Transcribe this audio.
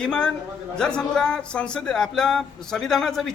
किमान जर समजा संसद आपल्या संविधानाचा.